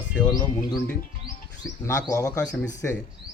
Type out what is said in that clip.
సేవల్లో ముందుండి నాకు అవకాశం ఇస్తే.